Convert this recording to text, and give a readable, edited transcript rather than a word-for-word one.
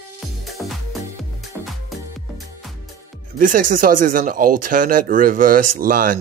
This exercise is an alternate reverse lunge.